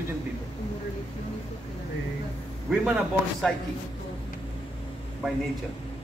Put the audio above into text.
People. Como religión hizo que las Women are born psychic by nature.